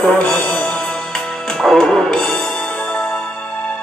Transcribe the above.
구름.